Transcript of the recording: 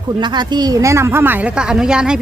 คุณนะคะ ที่แนะนำผ้าไหมแล้วก็อนุญาตให้